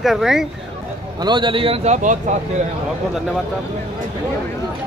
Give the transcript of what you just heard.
कर रहे हैं। मनोज अलीगढ़ साहब बहुत साथ दे रहे हैं। बहुत बहुत धन्यवाद साहब।